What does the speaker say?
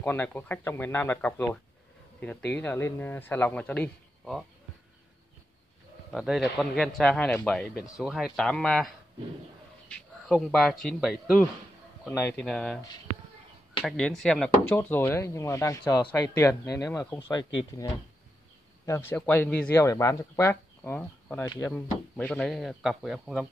Con này có khách trong miền Nam đặt cọc rồi, thì là tí là lên xe lòng là cho đi. Đó. Và đây là con Gentra 207 biển số 28A 03974. Con này thì là khách đến xem là cũng chốt rồi đấy, nhưng mà đang chờ xoay tiền, nên nếu mà không xoay kịp thì em sẽ quay video để bán cho các bác. Đó, con này thì em mấy con đấy cọc thì em không dám.